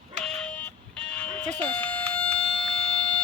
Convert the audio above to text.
Це сос.